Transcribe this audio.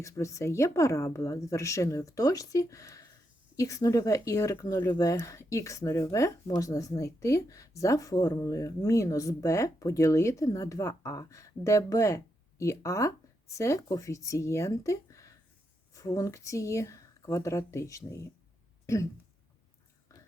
Х плюс c є парабола з вершиною в точці x0, y0, x0 можна знайти за формулою мінус b поділити на 2а, де b і a – це коефіцієнти функції квадратичної.